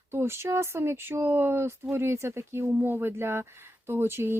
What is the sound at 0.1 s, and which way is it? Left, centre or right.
Speech, right.